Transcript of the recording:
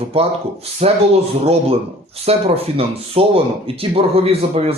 Випадку все було зроблено, все профінансовано, і ті боргові зобов'язання.